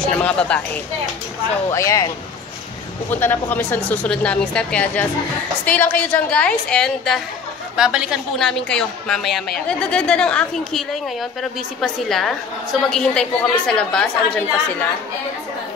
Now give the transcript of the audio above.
Ng mga babae. So, ayan. Pupunta na po kami sa susunod naming step. Kaya just stay lang kayo dyan, guys. And babalikan po namin kayo mamaya-maya. Ang ganda-ganda ng aking kilay ngayon, pero busy pa sila. So, maghihintay po kami sa labas. Andyan pa sila.